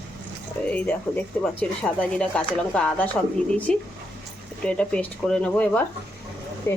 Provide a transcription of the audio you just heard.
এই দেখো, দেখতে পাচ্ছি, এটা সাদা জিরা, কাঁচা লঙ্কা, আদা সব দিয়ে দিয়েছি। একটু এটা পেস্ট করে নেবো এবার।